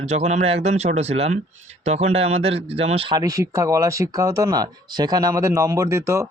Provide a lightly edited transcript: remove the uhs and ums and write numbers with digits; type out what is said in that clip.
যখন আমরা একদম ছোটো ছিলাম তখনটায় আমাদের যেমন শারীরশিক্ষা, কলা শিক্ষা হতো না, সেখানে আমাদের নম্বর দিত।